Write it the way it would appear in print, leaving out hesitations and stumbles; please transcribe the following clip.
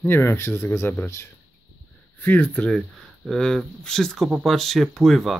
Nie wiem, jak się do tego zabrać. Filtry, wszystko, popatrzcie, pływa.